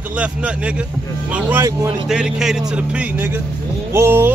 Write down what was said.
Left nut, nigga. My right one is dedicated to the P, nigga. Whoa.